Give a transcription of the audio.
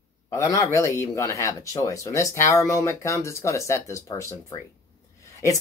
Well, they're not really even going to have a choice. When this Tower moment comes, it's going to set this person free. It's